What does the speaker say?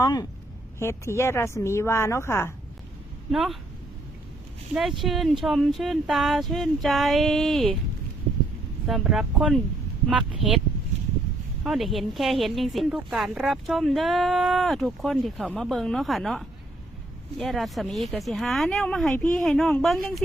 อง เห็ดที่ยายรัศมีว่าเนาะค่ะ เนาะ ได้ชื่นชมชื่นตาชื่นใจ สำหรับคนมักเห็ด เฮาได้เห็นแค่เห็นจังซี่ ทุกการรับชมเด้อ ทุกคนที่เข้ามาเบิ่งเนาะค่ะเนาะ ยายรัศมีก็สิหาแนวมาให้พี่ให้น้องเบิ่งจังซี่